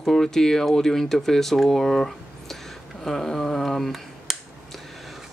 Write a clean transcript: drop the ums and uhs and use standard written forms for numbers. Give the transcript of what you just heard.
Quality audio interface or